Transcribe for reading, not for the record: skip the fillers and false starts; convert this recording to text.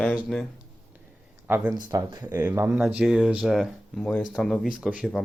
A więc tak, mam nadzieję, że moje stanowisko się Wam